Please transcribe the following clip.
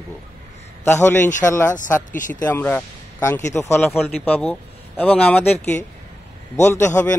তাহলে ইনশাল্লাহ ছাদ কৃষিতে আমরা কাঙ্ক্ষিত ফলাফলটি পাব। এবং আমাদেরকে বলতে হবে।